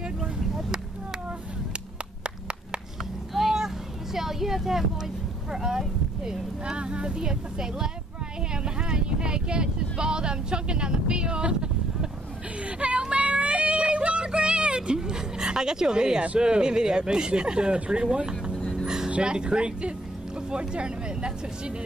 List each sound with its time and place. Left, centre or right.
0.0 s vehicle: centre
2.2 s clapping: right
3.3 s a sound: centre
6.6 s speech: right
12.6 s a sound: right
13.1 s child singing: right
16.3 s speech: right
18.5 s vehicle: left
18.9 s a sound: centre
19.1 s speech: right